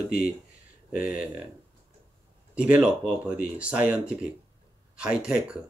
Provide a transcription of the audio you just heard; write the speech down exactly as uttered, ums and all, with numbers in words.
The uh, develop of the scientific high-tech.